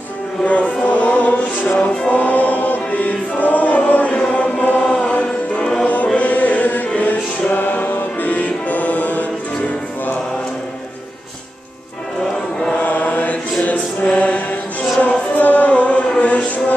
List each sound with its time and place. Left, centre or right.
0.5 s music: left
1.8 s music: left
2.1 s choir: left
4.3 s chant: left
6.1 s chant: left
7.0 s music: left
12.7 s chant: left
14.1 s mantra: left
15.0 s music: left
16.2 s chant: left